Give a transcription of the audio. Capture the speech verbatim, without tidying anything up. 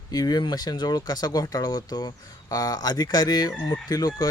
E V M मशीनजवळ कसा घोटाळा होतो, अधिकारी मोठी लोक.